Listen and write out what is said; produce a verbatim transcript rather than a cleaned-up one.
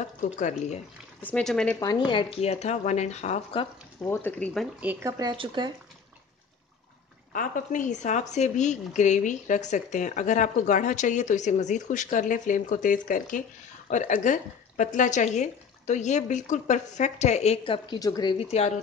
Cook कर लिया है। इसमें जो मैंने पानी ऐड किया था one and half cup, वो तकरीबन एक कप रह चुका है। आप अपने हिसाब से भी ग्रेवी रख सकते हैं। अगर आपको गाढ़ा चाहिए तो इसे मज़ीद खुश्क कर लें फ्लेम को तेज़ करके, और अगर पतला चाहिए तो ये बिल्कुल परफेक्ट है। एक कप की जो ग्रेवी तैयार होती।